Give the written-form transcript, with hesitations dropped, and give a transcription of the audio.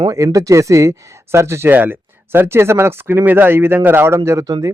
Enter చేసి search చేయాలి. Search చేసి మనకు స్క్రీన్ మీద ఈ విధంగా రావడం జరుగుతుంది.